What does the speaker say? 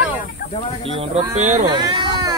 Y un ropero.